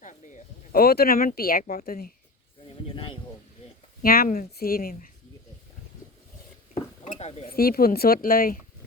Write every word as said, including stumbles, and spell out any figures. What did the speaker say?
โอ้ตัวนั้นมันเปียกบ่ตัวนี้ ตัวนี้มันอยู่ในโหมเด้ งามสีนี่นะ สีผุนสดเลย